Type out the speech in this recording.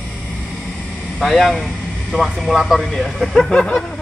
Sayang cuma simulator ini ya.